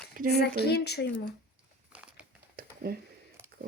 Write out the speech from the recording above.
Крім тої. Закінчуємо. Таку.